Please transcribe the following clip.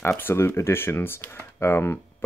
Absolute editions. But